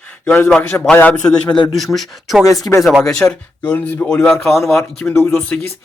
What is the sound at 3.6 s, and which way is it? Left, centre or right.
Speech, left.